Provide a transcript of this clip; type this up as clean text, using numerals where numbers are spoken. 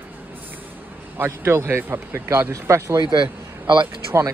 I still hate Peppa Pig, guys, especially the electronic